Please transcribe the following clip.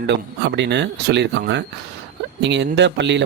வேண்டும் அப்படின்னு சொல்லியிருக்காங்க. நீங்கள் எந்த பள்ளியில்